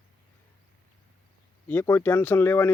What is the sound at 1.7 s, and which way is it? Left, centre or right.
Speech, centre.